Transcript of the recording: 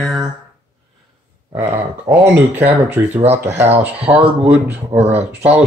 There. All new cabinetry throughout the house, hardwood or solid.